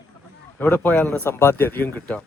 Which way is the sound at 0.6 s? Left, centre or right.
Centre.